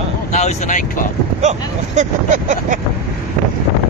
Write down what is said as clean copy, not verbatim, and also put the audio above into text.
No, it's a nightclub. Oh.